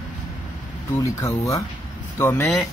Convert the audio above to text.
2 लिखा हुआ। तो हमें